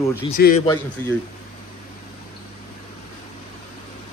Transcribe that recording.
George. He's here waiting for you.